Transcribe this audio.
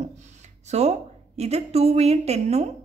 So இது 2வையும் 10ம்.